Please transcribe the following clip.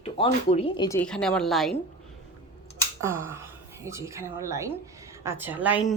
একটু অন করি। এই যে এখানে আমার লাইন, এই যে এখানে আমার লাইন। আচ্ছা, লাইন।